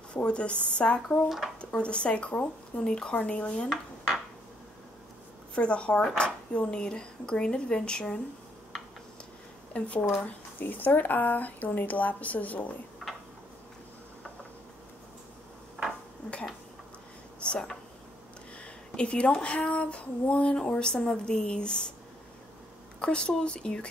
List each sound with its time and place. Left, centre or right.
0.1 s speech: centre
5.5 s speech: centre
9.8 s speech: left
15.8 s dishes: centre
17.4 s a sound: centre
18.9 s speech: centre
22.9 s speech: centre